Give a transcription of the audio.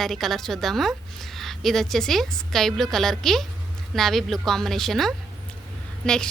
Sari colour చూద్దాము. ఇది వచ్చేసి స్కై బ్లూ కలర్కి navy blue combination. Next.